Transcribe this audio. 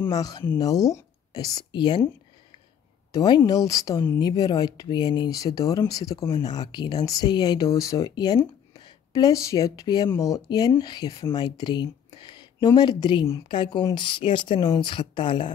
Mag 0 is 1. Daai 0 staan nie by daai 2 nie, so daarom sit ek hom in hakkie. Dan sê jy daarso 1 plus jou 2 maal 1 gee vir my 3. Nommer 3, kyk ons eers na ons getalle.